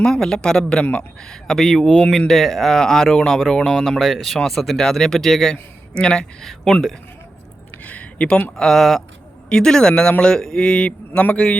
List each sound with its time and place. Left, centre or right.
0.0 s speech: centre
5.9 s a man's voice: centre
6.4 s speech: centre
7.9 s a sound: left
8.5 s speech: centre
9.5 s speech: centre